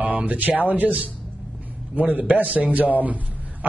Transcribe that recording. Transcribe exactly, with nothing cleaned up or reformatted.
Um, the challenges, one of the best things, um,